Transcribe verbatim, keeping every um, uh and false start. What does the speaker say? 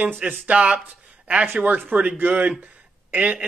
It stopped. Actually works pretty good. And